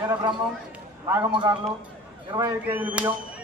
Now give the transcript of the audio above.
వీరబ్రహ్మం నాగమ్మ గారు 25 కేజీల బియ్యం.